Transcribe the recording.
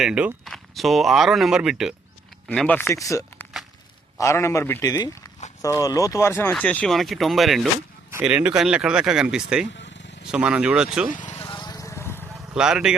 2. So ఆరో number bit, number 6, ఆరో number bit ఇది. సో లోతు వర్షం వచ్చేసి మనకి 92. ఈ రెండు కన్నులు ఎక్కడ దాకా కనిపిస్తాయి. సో మనం చూడొచ్చు క్లారిటీగా.